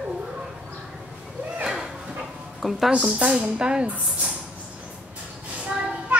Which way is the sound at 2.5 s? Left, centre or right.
Centre.